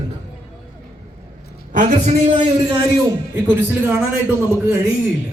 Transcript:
ആകർഷണീയമായ ഒരു കാര്യവും ഈ കുരിശിൽ കാണാനായിട്ടും നമുക്ക് കഴിയുകയില്ല.